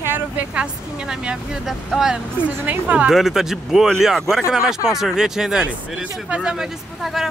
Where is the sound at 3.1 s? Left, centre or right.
Centre.